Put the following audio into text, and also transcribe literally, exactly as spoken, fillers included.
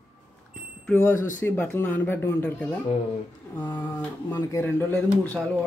ప్రివాస్ వచ్చి బట్టలు నానబెట్టడం అంటారు కదా, మనకి రెండు లేదు మూడు సార్లు.